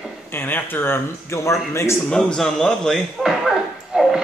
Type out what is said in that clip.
And after Gilmartin makes the moves on Lovely.